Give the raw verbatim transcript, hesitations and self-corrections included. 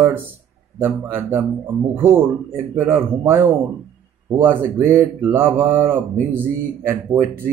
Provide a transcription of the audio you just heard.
The, the Mughal Emperor Humayun, who was a great lover of music and poetry.